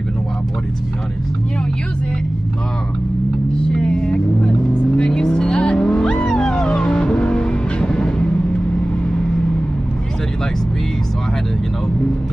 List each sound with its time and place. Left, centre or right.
3.7 s vehicle: centre
6.2 s music: centre